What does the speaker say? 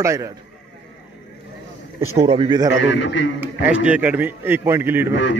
Die red. Score अभी भी Dehradun SD academy 1 point की लीड में।